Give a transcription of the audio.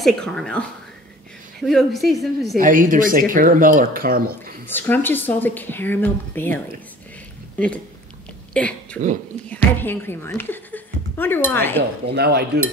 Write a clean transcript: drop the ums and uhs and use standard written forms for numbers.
Say caramel. We always say sometimes say I either say caramel or caramel. Scrumptious salted caramel Baileys. And it's, I have hand cream on. I wonder why. I don't. Well, now I do.